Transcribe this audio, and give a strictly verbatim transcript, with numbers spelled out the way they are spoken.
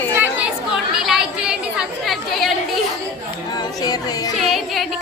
Subscribe చేసుకోండి, like చేయండి, subscribe చేయండి, షేర్ చేయండి. షేర్ చేయండి.